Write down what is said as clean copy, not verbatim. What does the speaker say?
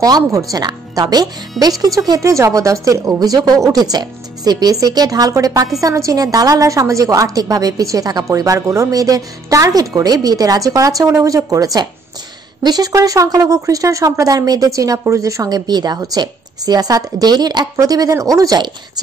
কম ঘটছে না, তবে বেশ কিছু ক্ষেত্রে জবরদস্তির অভিযোগও উঠেছে। সিপিএসসি কে ঢাল করে পাকিস্তান ও চীনের দালালরা সামাজিক ও আর্থিকভাবে পিছিয়ে থাকা পরিবারগুলোর মেয়েদের টার্গেট করে বিয়েতে রাজি করাচ্ছে বলে অভিযোগ করেছে। বিশেষ করে সংখ্যালঘু খ্রিস্টান সম্প্রদায়ের মেয়েদের চীনা পুরুষদের সঙ্গে বিয়ে দেওয়া হচ্ছে। সিয়াসাত ডেইলির এক প্রতিবেদন অনুযায়ী।